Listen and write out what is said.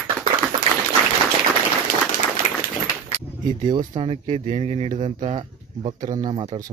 ಈ ದೇವಸ್ಥಾನಕ್ಕೆ ದೇಣಿಗೆ ನೀಡಿದಂಥ ಭಕ್ತರನ್ನು ಮಾತಾಡ್ಸೋಣ.